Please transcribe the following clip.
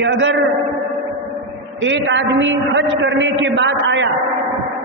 कि अगर एक आदमी हज करने के बाद आया।